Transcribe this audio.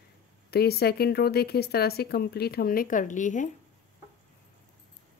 तो ये second row देखिए इस तरह से कंप्लीट हमने कर ली है।